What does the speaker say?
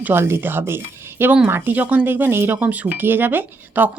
জল দিতে হবে এবং মাটি যখন দেখবেন এই রকম শুকিয়ে যাবে তখন।